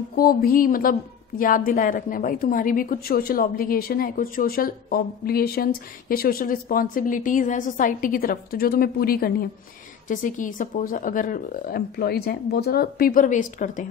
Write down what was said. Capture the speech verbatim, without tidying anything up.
को भी मतलब याद दिलाए रखना है, भाई तुम्हारी भी कुछ सोशल ऑब्लिगेशन है, कुछ सोशल ऑब्लिगेशंस या सोशल रिस्पॉन्सिबिलिटीज है सोसाइटी की तरफ, तो जो तुम्हें पूरी करनी है। जैसे कि सपोज अगर एम्प्लॉयज़ हैं बहुत ज़्यादा पेपर वेस्ट करते हैं।